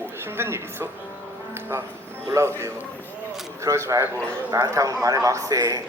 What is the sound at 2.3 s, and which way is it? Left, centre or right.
Speech, right.